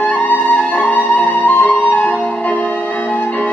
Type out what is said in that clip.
(no speech)